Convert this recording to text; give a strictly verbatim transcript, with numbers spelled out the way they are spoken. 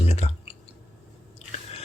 입니다.